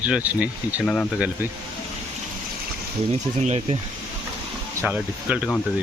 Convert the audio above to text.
వచ్చినాయి ఈ చిన్నదాంతో కలిపి. రైనీ సీజన్లో అయితే చాలా డిఫికల్ట్గా ఉంటుంది.